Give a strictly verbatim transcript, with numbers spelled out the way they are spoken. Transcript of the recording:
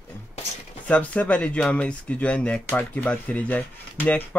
सबसे पहले जो हम इसकी जो है नेक पार्ट की बात करी जाए, नेक।